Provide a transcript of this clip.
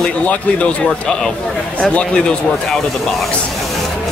Luckily those worked. Uh-oh. Okay. Luckily those worked out of the box.